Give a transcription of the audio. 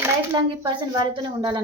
Life long ఈ person వారితోనే ఉండాలని.